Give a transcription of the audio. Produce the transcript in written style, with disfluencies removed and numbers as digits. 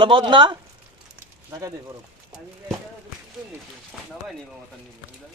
বদনা। ঢাকা দে বড়।